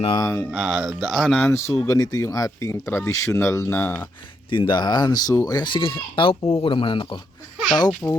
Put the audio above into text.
Ng daanan. So ganito yung ating traditional na tindahan. So ayan, sige, tao po ko naman ako. Tao po.